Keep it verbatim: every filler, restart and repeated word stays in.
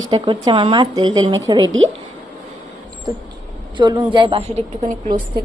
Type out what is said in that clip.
চেষ্টা করছে আমার মা, তেল তেল মেখে রেডি। তো চলুন যাই বাসাটা একটুখানি ক্লোজ থেকে।